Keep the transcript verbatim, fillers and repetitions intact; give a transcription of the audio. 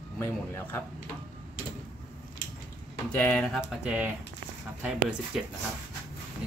ไม่หมุนแล้วครับ กุญแจนะครับประแจครับใช้เบอร์สิบเจ็ดนะครับ